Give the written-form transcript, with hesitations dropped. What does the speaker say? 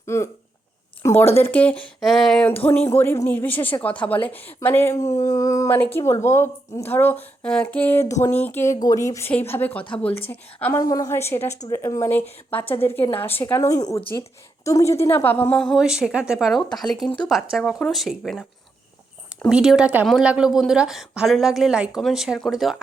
বড়োদেরকে ধনী গরিব নির্বিশেষে কথা বলে, মানে মানে কী বলবো, ধরো কে ধনী কে গরিব সেইভাবে কথা বলছে। আমার মনে হয় সেটা মানে বাচ্চাদেরকে না শেখানোই উচিত। তুমি যদি না বাবা মা হয়ে শেখাতে পারো, তাহলে কিন্তু বাচ্চা কখনও শিখবে না। ভিডিওটা কেমন লাগলো বন্ধুরা? ভালো লাগলে like, comment, share করে দিও।